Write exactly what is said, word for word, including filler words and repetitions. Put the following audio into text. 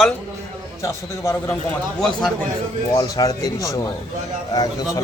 চারশো থেকে বারো গ্রাম কম আছে। বোয়াল সাড়ে তিনশো। বল সাড়ে তিনশো একদম।